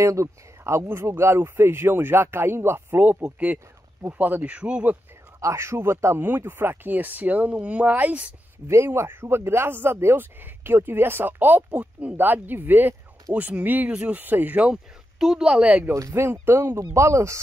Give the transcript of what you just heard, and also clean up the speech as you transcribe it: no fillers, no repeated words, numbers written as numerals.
Alguns lugares o feijão já caindo a flor, porque por falta de chuva. A chuva está muito fraquinha esse ano, mas veio uma chuva, graças a Deus, que eu tive essa oportunidade de ver os milhos e o feijão tudo alegre, ó, ventando, balançando.